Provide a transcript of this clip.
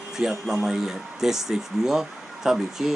Fiyatlamayı destekliyor. Tabii ki.